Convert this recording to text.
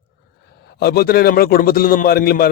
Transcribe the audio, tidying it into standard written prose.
അതുപോലെ തന്നെ നമ്മുടെ കുടുംബത്തിൽ നിന്നും ആരെങ്കിലും